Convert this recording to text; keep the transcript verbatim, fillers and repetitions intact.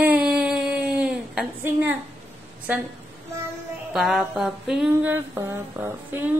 Kanta, sing na. San? Papa finger, Papa finger.